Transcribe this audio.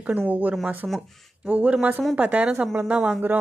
இருக்கணும். ஒவ்வொரு மாதமும் 10,000 சம்பளம் தான் வாங்குகிறோம்.